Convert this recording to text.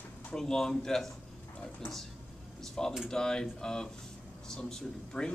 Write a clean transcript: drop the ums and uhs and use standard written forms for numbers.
Prolonged death. His father died of some sort of brain